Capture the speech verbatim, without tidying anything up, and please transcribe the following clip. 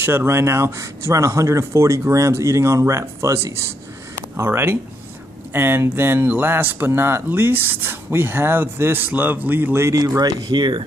Shed right now. He's around a hundred forty grams eating on rat fuzzies. Alrighty. And then last but not least, we have this lovely lady right here.